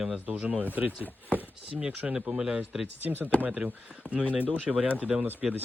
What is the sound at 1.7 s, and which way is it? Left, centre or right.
Speech, centre.